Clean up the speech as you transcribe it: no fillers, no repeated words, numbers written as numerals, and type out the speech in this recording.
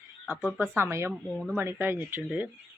അപ്പോൾ ഇപ്പോൾ സമയം 3 മണി കഴിഞ്ഞിട്ടുണ്ട്.